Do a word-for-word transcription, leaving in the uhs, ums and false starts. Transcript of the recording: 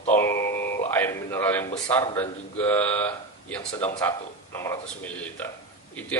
Botol air mineral yang besar dan juga yang sedang satu, enam ratus mililiter. Itu.